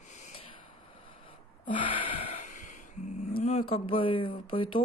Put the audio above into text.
Ну и как бы по итогу.